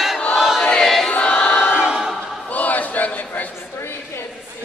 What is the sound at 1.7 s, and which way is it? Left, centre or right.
Choir, centre.